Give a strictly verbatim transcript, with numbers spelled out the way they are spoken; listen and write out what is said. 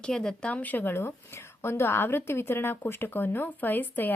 ದತ್ತಾಂಶಗಳು ಒಂದು ಆವೃತ್ತಿ ವಿತರಣಾ ಕೋಷ್ಟಕವನ್ನು ಫೈಸ್ ತಯಾರಿಸಿದರು.